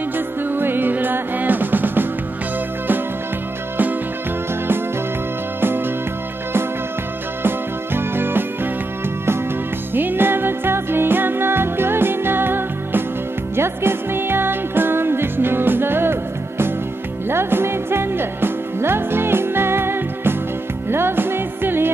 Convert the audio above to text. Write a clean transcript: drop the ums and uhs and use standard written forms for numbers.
Just the way that I am. He never tells me I'm not good enough, just gives me unconditional love. Loves me tender, loves me mad, loves me silly.